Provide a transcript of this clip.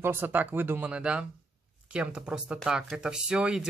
Просто так выдуманы, да? Кем-то просто так. Это все идет.